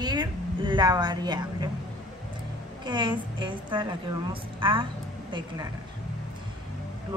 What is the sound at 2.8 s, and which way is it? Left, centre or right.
Speech, centre.